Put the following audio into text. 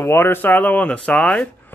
Water silo on the side.